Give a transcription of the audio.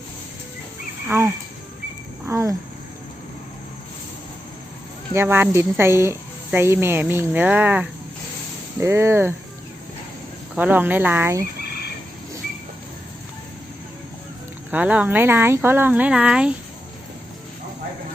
เอา เอา อย่าหว่านดินใส่แม่มิ่งเด้อ เด้อ ขอร้องหลายๆ ขอร้องหลายๆ ขอร้องหลายๆ